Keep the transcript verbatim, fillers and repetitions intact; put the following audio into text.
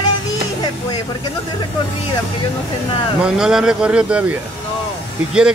Le dije, pues, porque no estoy recorrida, porque yo no sé nada. No, no la han recorrido todavía. No. ¿Y quiere